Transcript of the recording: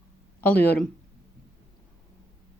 Alıyorum.